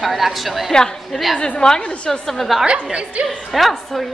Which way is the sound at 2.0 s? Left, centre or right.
Centre.